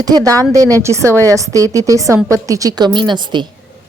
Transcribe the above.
जिथे दान देण्याची सवय असते तिथे संपत्तीची कमी नसते.